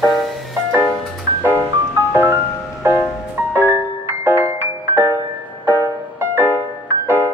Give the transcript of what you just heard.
(no speech)